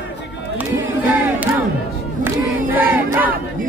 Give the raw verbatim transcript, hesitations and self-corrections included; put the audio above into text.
이재명! 이재명!